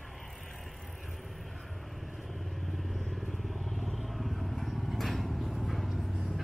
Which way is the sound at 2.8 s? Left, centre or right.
Centre.